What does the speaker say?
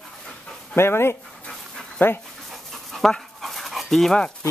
เมย์มานี่ ไป มา ดีมาก